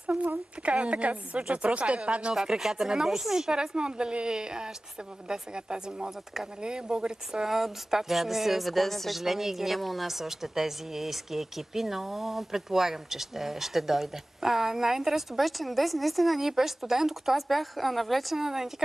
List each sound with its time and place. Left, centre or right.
0.7 s speech: right
2.6 s a woman's voice: centre
7.4 s a woman's voice: centre
9.2 s a woman's voice: centre
15.4 s a woman's voice: centre
16.3 s a woman's voice: centre
17.4 s a woman's voice: centre
18.4 s a woman's voice: centre